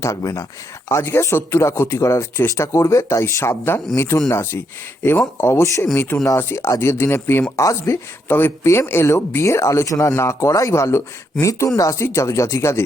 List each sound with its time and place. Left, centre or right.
0.0 s speech: left
8.3 s speech: left